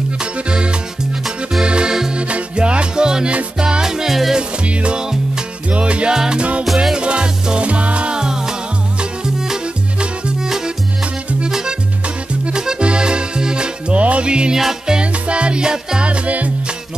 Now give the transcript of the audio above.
Ya con esta me despido, yo ya no vuelvo a tomar. Lo vine a pensar ya tarde.